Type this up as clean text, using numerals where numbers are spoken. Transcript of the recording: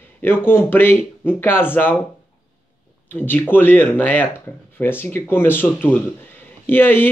Eu comprei um casal de coleiro na época, foi assim que começou tudo. E aí